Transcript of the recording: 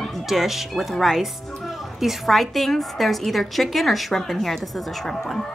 Dish with rice. These fried things, there's either chicken or shrimp in here. This is a shrimp one.